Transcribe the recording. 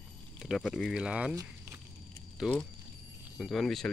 Terdapat wiwilan. Tuh, teman-teman bisa